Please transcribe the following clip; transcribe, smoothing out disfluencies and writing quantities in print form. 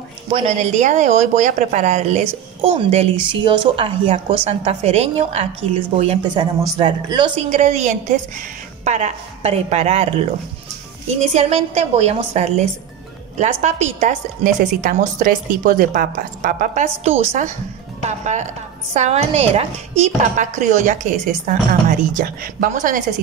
Bueno, en el día de hoy voy a prepararles un delicioso ajiaco santafereño. Aquí les voy a empezar a mostrar los ingredientes para prepararlo. Inicialmente voy a mostrarles las papitas. Necesitamos tres tipos de papas: papa pastusa, papa sabanera y papa criolla, que es esta amarilla. Vamos a necesitar